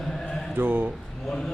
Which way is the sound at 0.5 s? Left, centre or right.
Right.